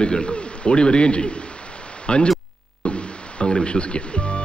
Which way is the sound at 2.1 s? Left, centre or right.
Left.